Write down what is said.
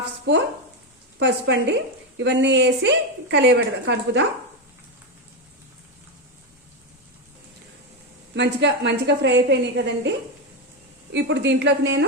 Spoon పసుపు అండి. ఇవన్నీ వేసి కలుపుదాం. మంచిగా మంచిగా ఫ్రై అయిపోయినాయి కదండి. ఇప్పుడు దీంట్లోకి నేను